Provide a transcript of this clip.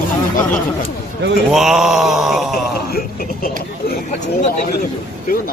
와.